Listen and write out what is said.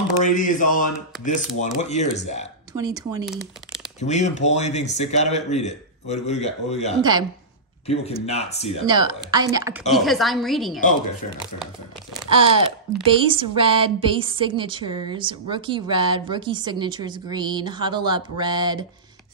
Brady is on this one. What year is that? 2020. Can we even pull anything sick out of it? Read it. What do we got? What do we got? Okay. People cannot see that. No, I know, because I'm reading it. Oh, okay. Fair enough. Fair enough. Fair enough. Fair enough. Base red, base signatures, rookie red, rookie signatures green, huddle up red,